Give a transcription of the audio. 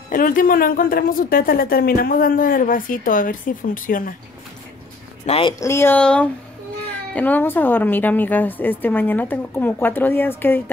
El último no encontramos su teta, le terminamos dando en el vasito, a ver si funciona. Night, Leo. Ya nos vamos a dormir, amigas. Mañana tengo como 4 días que editar.